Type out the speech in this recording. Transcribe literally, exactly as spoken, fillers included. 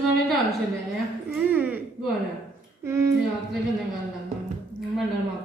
കറിന്റെ ആവശ്യമില്ല. ഉം. ഇതുപോലെ ഉം. രാത്രിക്ക് എന്തെങ്കിലും ഉണ്ടാക്കാം. നമ്മളെല്ലാം.